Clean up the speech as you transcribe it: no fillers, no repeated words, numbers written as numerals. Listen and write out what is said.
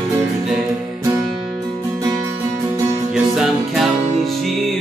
Yes, I'm counting these years.